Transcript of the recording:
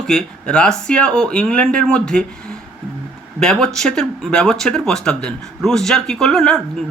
Russia ও ইংল্যান্ডের মধ্যে ব্যবচ্ছেদের প্রস্তাব দেন। রুশ জার কী করলো না,